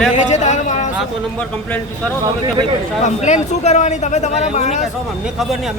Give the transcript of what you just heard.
છે તારા માણસ. આ તો નંબર કમ્પ્લેન કરો તમે કે ભાઈ. કમ્પ્લેન શું કરવાની? તમે તમારા માણસ એવું નહીં કહેશો, અમને ખબર નહીં. અમે.